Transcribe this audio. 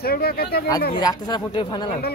ଆଜି ରାତି ସାରା ଫୁଟେଇବେ ଫାଇନାଲ।